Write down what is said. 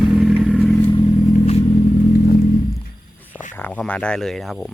สอบถามเข้ามาได้เลยนะครับผม